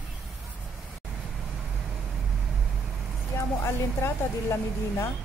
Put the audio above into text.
Siamo all'entrata della Medina.